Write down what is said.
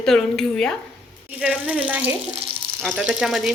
तळून घेऊया. गरम झालेलं आहे. आता त्याच्यामध्ये.